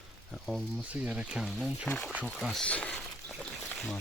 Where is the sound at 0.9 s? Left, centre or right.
Centre.